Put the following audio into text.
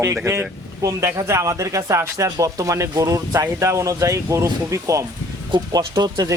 কম দেখা যায়। আমাদের কাছে আসছে। আর বর্তমানে গরুর চাহিদা অনুযায়ী গরু খুবই কম, খুব কষ্ট হচ্ছে যে।